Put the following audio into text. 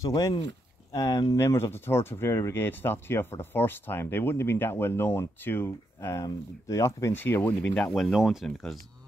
So when members of the 3rd Tipperary Brigade stopped here for the first time, they wouldn't have been that well known to, the occupants here wouldn't have been that well known to them, because